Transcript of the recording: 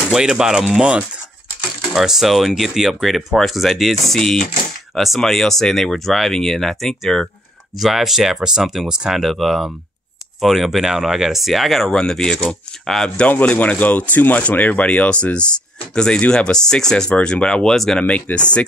wait about a month or so and get the upgraded parts, because I did see somebody else saying they were driving it, and I think their drive shaft or something was kind of floating up and down. I got to see. I got to run the vehicle. I don't really want to go too much on everybody else's, because they do have a 6S version, but I was going to make this 6.